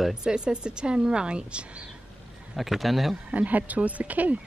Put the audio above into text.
So it says to turn right. Okay, down the hill. And head towards the quay.